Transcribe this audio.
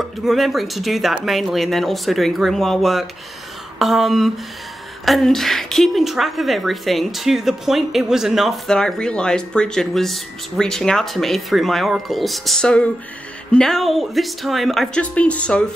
Remembering to do that mainly, and then also doing grimoire work, and keeping track of everything to the point it was enough that I realized Brighid was reaching out to me through my oracles. So now, this time, I've just been so